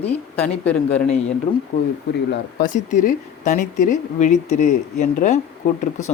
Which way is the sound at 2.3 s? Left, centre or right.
Left.